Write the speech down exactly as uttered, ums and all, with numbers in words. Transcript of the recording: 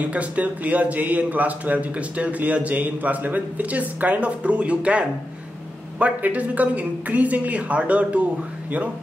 You can still clear J E E in class twelve, you can still clear J E E in class eleven, which is kind of true, you can. But it is becoming increasingly harder to, you know,